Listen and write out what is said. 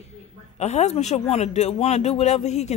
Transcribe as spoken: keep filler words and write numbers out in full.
A husband should wanna do wanna do whatever he can.